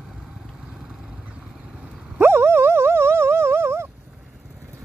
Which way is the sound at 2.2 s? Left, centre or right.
Right.